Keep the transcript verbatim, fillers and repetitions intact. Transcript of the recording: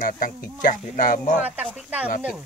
តាំងពីចាស់ពីដើមមក តាំងពីដើមនឹង។